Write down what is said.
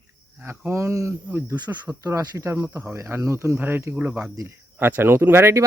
এখন ওই 270-80টার মতো হবে, আর নতুন ভ্যারাইটিগুলো বাদ দিলে। আচ্ছা, নতুন ভ্যারাইটি।